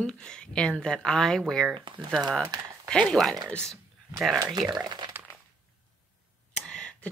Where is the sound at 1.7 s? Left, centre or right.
Centre.